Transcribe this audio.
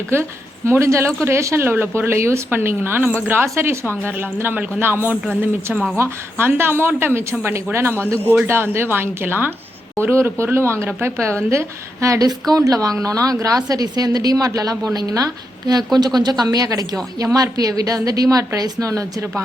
முடிஞ்ச அளவுக்கு ரேஷனில் உள்ள பொருளை யூஸ் பண்ணிங்கன்னா நம்ம கிராசரிஸ் வாங்குறதுல வந்து நம்மளுக்கு வந்து அமௌண்ட் வந்து மிச்சமாகும். அந்த அமௌண்ட்டை மிச்சம் பண்ணி கூட நம்ம வந்து கோல்டாக வந்து வாங்கிக்கலாம். ஒரு ஒரு பொருளும் வாங்குறப்ப இப்போ வந்து டிஸ்கவுண்ட்டில் வாங்கினோன்னா கிராசரிஸே வந்து டிமார்ட்லலாம் போனீங்கன்னா கொஞ்சம் கொஞ்சம் கம்மியாக கிடைக்கும். எம்ஆர்பியை விட வந்து டிமார்ட் ப்ரைஸ்னு ஒன்று வச்சுருப்பாங்க.